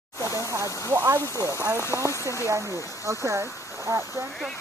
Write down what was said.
So they had, well, I was it. I was the only Cindy I knew. Okay. At Denver.